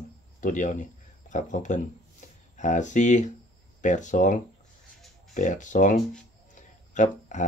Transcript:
ตัวเดียวนี่ครับของเพิ่น 54 82 82 กับ